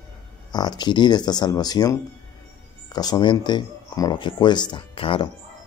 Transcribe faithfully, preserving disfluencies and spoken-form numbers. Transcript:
A adquirir esta salvación, casualmente como lo que cuesta, caro.